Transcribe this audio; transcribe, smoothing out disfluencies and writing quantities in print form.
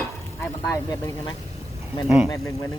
ให้มันได้เมตรหนึ่งใช่ไหม เมตรหนึ่ง เมตรหนึ่ง เมตรหนึ่ง